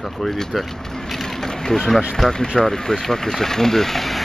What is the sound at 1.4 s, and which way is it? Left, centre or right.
Speech, centre.